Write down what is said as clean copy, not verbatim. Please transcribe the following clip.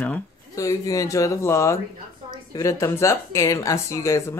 So if you enjoy the vlog, give it a thumbs up, and I'll see you guys in my